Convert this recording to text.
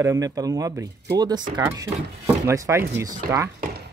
Arame para não abrir. Todas as caixas nós faz isso, tá?